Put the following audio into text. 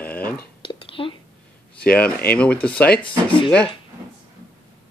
And see how I'm aiming with the sights? You see that?